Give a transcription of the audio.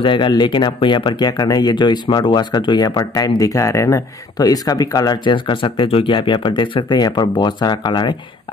जाएगा। लेकिन आपको यहाँ पर क्या करना है, ये जो स्मार्ट वॉच का जो यहाँ पर टाइम दिखा रहा है ना, तो इसका भी कलर चेंज कर सकते हैं, जो कि आप यहाँ पर देख सकते हैं। यहाँ पर बहुत सारा कलर है।